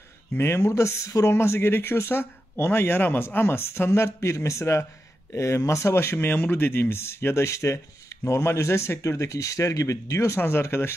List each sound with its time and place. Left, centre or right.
0.3 s speech: left